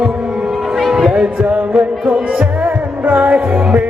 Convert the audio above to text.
และจะมันคงแสนไรไม่